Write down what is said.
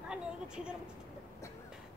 아니야, 이거 제대로 못.